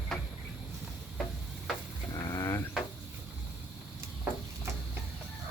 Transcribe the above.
Yan.